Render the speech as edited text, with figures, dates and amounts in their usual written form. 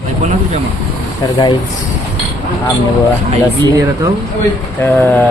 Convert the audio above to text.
50 रुपयामा. तर गाईज, आमने बुवा लस्सी. तर.